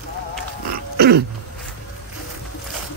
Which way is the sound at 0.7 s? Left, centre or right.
Right.